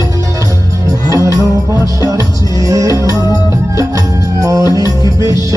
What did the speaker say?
ভালোবাসার চেয়েও অনেক বেশি।